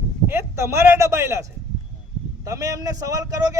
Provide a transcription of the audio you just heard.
એ તમારા દબાયેલા છે. તમે એમને સવાલ કરો કે.